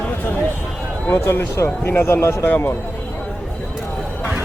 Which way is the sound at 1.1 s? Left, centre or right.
Left.